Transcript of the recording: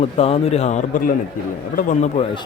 താനൂർ ഹാർബറിലാണ് എത്തിയിരുന്നത്. അവിടെ വന്നപ്പോൾ.